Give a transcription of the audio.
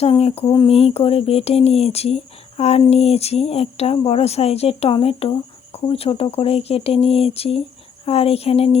সঙ্গে খুব মিহি করে বেটে নিয়েছি। আর নিয়েছি একটা বড় সাইজের টমেটো, খুব ছোট করে কেটে নিয়েছি। আর এখানে।